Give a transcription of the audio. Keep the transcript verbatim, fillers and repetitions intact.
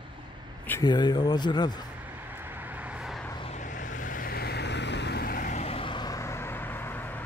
Čija je ova zgrada?